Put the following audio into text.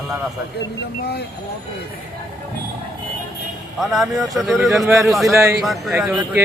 আল্লাহ বাঁচায়। মিলন ভাই, আল্লাহ হাফেজ। আর আমি হচ্ছে মিজান ভাইয়ের উসিলায় একজন।